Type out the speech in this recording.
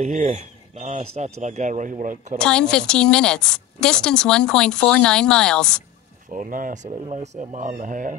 Here, nah, stop till I got it right here. What I cut. Time 15 minutes. Distance 1.49 miles. 49, so that like I said, mile and a half.